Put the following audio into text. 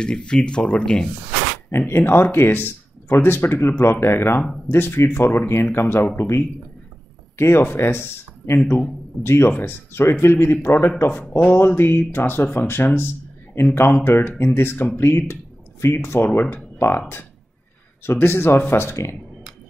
The feedforward gain. And in our case, for this particular block diagram, this feedforward gain comes out to be K of S into G of S. So it will be the product of all the transfer functions encountered in this complete feedforward path. So this is our first gain.